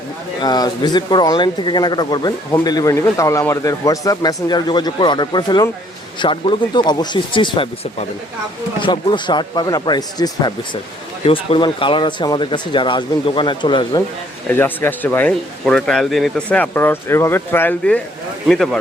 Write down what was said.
Visit করে online থেকে কেনাকাটা করবেন, হোম ডেলিভারি নেবেন, তাহলে আমাদের হোয়াটসঅ্যাপ মেসেঞ্জার যোগাযোগ করে অর্ডার করে ফেলুন। শার্টগুলো কিন্তু অবশ্যই স্টিচ ফ্যাব্রিক্সের পাবেন, সবগুলো শার্ট পাবেন আপনার স্টিচ ফ্যাব্রিক্সের। হিউজ পরিমাণ কালার আছে আমাদের কাছে। যারা আসবেন দোকানে চলে আসবেন। এই যে আজকে আসছে ভাই, পরে ট্রায়াল দিয়ে নিতেছে, আপনারা এভাবে ট্রায়াল দিয়ে নিতে পারবেন।